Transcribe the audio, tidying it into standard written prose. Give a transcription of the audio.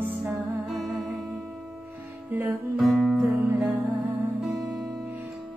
Sai, lỡ mất tương lai.